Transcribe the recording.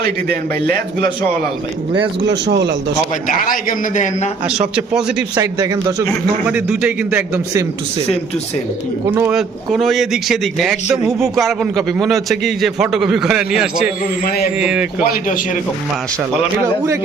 Quality দেন ভাই, লেজগুলা সহ লাল ভাই। লেজগুলো সহ লাল দর্শক। হ্যাঁ ভাই, দাঁড়ায় কেমনে দেন না। আর সবচেয়ে পজিটিভ সাইড দেখেন দর্শক, নর্মালি দুইটাই কিন্তু একদম same to same. Same to same. কোনো কোনো এদিক সেদিক না, একদম হুবহু কার্বন কপি, মনে হচ্ছে কি যে ফটোকপি করে নিয়ে আসছে। মানে একদম কোয়ালিটিও সেরকম। মাশাআল্লাহ। বললাম না, এগুলো উড়ে।